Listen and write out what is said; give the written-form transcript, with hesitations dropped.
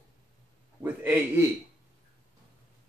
with AE.